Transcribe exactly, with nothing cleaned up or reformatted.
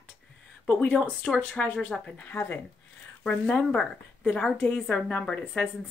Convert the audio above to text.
But we don't store treasures up in heaven. Remember that our days are numbered. It says in